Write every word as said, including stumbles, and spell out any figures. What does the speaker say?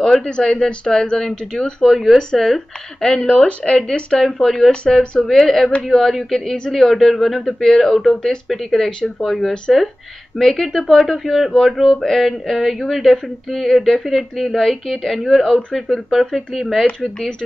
All designs and styles are introduced for yourself and launched at this time for yourself. So wherever you are, you can easily order one of the pair out of this pretty collection for yourself. Make it the part of your wardrobe, and uh, you will definitely uh, definitely like it, and your outfit will perfectly match with these.